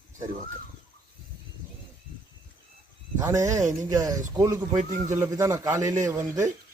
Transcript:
சரி, ஓகே. நானே நீங்கள் ஸ்கூலுக்கு போயிட்டீங்கன்னு சொல்ல போய் தான் நான் காலையிலே வந்து.